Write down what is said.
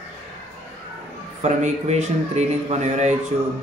From equation 3 నుంచి మనం ఏం రాయొచ్చు?